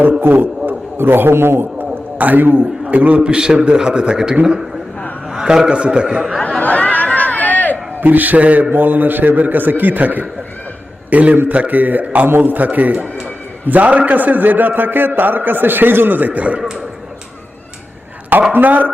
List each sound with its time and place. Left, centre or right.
0.2 s a man's voice: right
2.1 s a man's voice: right
2.9 s a man's voice: right
6.6 s crowd: left
8.0 s a man's voice: right
16.6 s a man's voice: centre
18.5 s a man's voice: right